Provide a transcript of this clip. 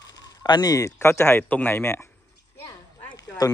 อันนี้เขาจะให้ตรงไหนแม่ เนี่ยว่าจอด ตรง